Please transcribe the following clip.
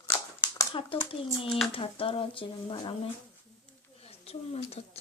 핫토핑이 다 떨어지는 바람에 좀만 더.